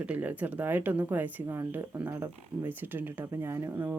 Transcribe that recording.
ചെറുതായിട്ടൊന്ന് കുഴച്ചിങ്ങാണ്ട് ഒന്നവിടെ വെച്ചിട്ടുണ്ട് കേട്ടോ. അപ്പോൾ ഞാൻ.